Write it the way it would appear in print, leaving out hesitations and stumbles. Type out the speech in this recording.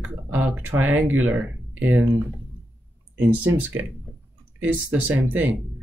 Triangular in Simscape. It's the same thing.